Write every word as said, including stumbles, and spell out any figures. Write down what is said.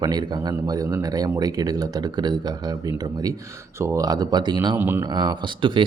பண்ணியிருக்காங்க. அந்த மாதிரி வந்து நிறைய முறைகேடுகளை தடுக்கிறதுக்காக அப்படின்ற மாதிரி. ஸோ அது பார்த்திங்கன்னா முன் ஃபஸ்ட்டு ஃபேஸ்.